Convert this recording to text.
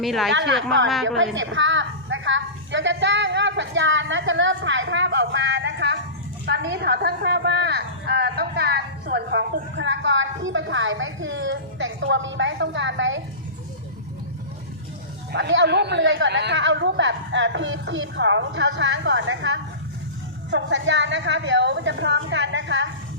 มีหลายเชือกมากๆเลย เดี๋ยวค่อยเก็บภาพนะคะ เดี๋ยวจะแจ้งว่าสัญญาณนะจะเริ่มถ่ายภาพออกมานะคะ ตอนนี้ถอท่านภาพว่าต้องการส่วนของบุคลากรที่มาถ่ายไหมคือแต่งตัวมีไหมต้องการไหม ตอนนี้เอารูปเรือยก่อนนะคะ เอารูปแบบทีมของชาวช้างก่อนนะคะ ส่งสัญญาณนะคะ เดี๋ยวจะพร้อมกันนะคะ